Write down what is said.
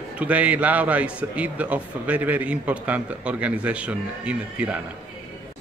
Today Laura is head of a very very important organization in Tirana.